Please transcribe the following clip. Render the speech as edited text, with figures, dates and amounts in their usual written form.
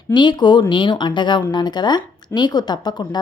నీకు నేను అండగా ఉన్నాను కదా, నీకు తప్పకుండా.